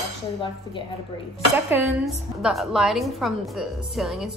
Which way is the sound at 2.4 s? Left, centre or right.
Centre.